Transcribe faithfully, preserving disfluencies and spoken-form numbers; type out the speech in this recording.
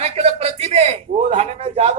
ಕನಕದ ಪ್ರತಿಭೆ. ಓದ್ ಹಣೆ ಮೇಲೆ ಜಾಗ.